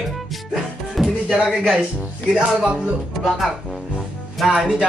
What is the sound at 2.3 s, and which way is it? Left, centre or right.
Speech, right.